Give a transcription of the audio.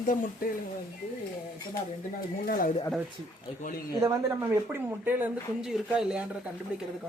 இந்த முட்டையில வந்து இப்போ தான் 2 நாள் 3 நாள் ஆகுது அடை வச்சு. இதை வந்து நம்ம எப்படி முட்டையிலேருந்து குஞ்சு இருக்கா இல்லையான்றத கண்டுபிடிக்கிறதுக்கு.